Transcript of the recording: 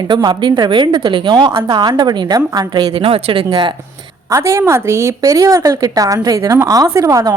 வேண்டும் அப்படின்ற வேண்டுதலையும் அந்த ஆண்டவனிடம் அன்றைய தினம் வச்சிடுங்க. அதே மாதிரி பெரியவர்கள் கிட்ட அன்றைய தினம் ஆசீர்வாதம்.